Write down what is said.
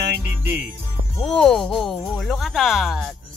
90D. Oh, look at that.